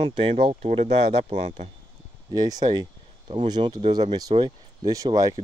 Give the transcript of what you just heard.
Mantendo a altura da planta. E é isso aí. Tamo junto, Deus abençoe. Deixa o like.